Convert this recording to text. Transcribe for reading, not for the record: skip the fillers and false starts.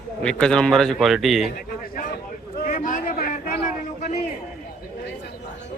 एकच नंबराची क्वालिटी आहे. माझ्या बाहेर जाणारे लोक नाही.